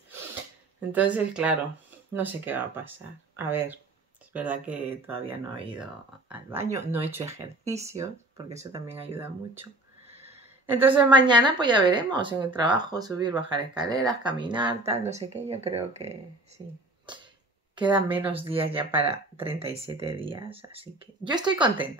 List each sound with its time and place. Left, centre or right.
0.7 s a woman's voice: centre
10.2 s a woman's voice: centre
17.1 s a sound: centre
17.7 s a woman's voice: centre